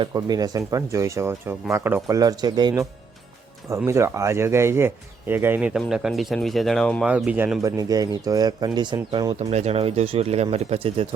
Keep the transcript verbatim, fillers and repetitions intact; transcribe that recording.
Combination પણ જોઈ શકો છો. માકડો કલર છે ગાયનો. હવે મિત્રો, આ જે ગાય છે એ ગાયની તમને કન્ડિશન વિશે જણાવવામાં આવે બીજા નંબરની ગાયની, તો એ કન્ડિશન પણ હું તમને જણાવી દઉં છું. એટલે કે મારી પાસે જે.